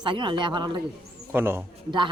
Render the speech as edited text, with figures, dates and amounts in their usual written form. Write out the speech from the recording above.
চারি না লেখাপড়ার লাগে। কোন?